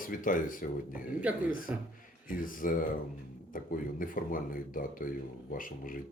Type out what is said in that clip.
Вітаю сьогодні. Дякую. Із такою неформальною датою в вашому житті.